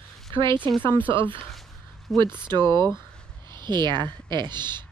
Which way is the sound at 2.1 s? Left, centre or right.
Right.